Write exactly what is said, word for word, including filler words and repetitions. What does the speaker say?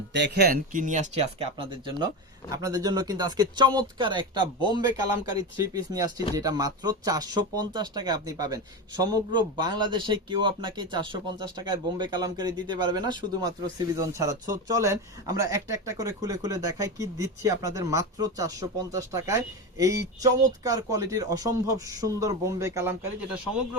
দেখেন কি নিয়ে আসছি আজকে আপনাদের জন্য। আপনাদের জন্য কিন্তু আজকে চমৎকার একটা বোম্বে কালামকারী থ্রি পিস নিয়ে আসছি, যেটা মাত্র চারশো পঞ্চাশ টাকায় আপনি পাবেন। সমগ্র বাংলাদেশে কেউ আপনাকে চারশো পঞ্চাশ টাকায় বোম্বে কালামকারী দিতে পারবে না, শুধুমাত্র সিবিজন ছাড়া। সো চলেন আমরা একটা একটা করে খুলে খুলে দেখাই কি দিচ্ছি আপনাদের মাত্র চারশো পঞ্চাশ টাকায় এই চমৎকার কোয়ালিটির অসম্ভব সুন্দর বোম্বে কালামকারী, যেটা সমগ্র।